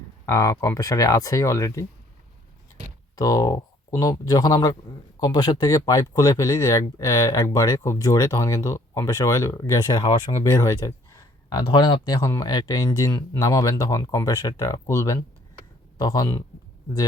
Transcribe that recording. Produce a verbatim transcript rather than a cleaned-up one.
কম্প্রেসারে আছেই অলরেডি। তো কোনো যখন আমরা কম্প্রেসার থেকে পাইপ খুলে ফেলি যে এক একবারে খুব জোরে, তখন কিন্তু কম্প্রেসার অয়েল গ্যাসের হাওয়ার সঙ্গে বের হয়ে যায়। আর ধরেন আপনি এখন একটা ইঞ্জিন নামাবেন, তখন কম্প্রেসারটা খুলবেন, তখন যে।